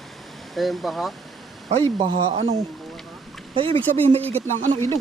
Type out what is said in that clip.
Ay, yung baha. Ay, baha ano. Ay, ibig sabihin may igat ng ano, ilog.